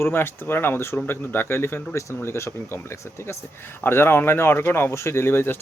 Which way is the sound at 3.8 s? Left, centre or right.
Left.